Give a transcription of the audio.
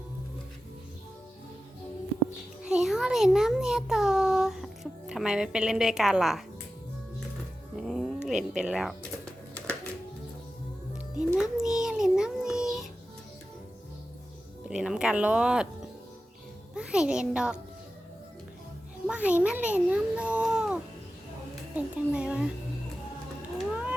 ให้เฮาเล่นน้ำเนี่ยต่อ ทำไมไม่ไปเล่นด้วยกันล่ะเล่นเป็นแล้ว เล่นน้ำนี่เล่นน้ำนี่ ไปเล่นน้ำกันโลด บ่ให้เล่นดอกบ่ให้มาเล่นน้ำโลกเป็นจังไดวะ โอ้